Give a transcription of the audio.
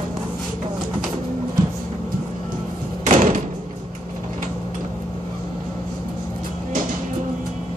Thank you.